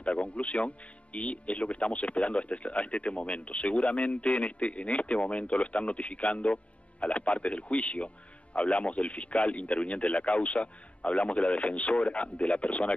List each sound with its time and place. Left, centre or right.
0.0 s speech: left